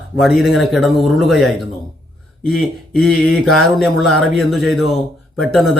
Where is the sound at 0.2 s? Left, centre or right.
Centre.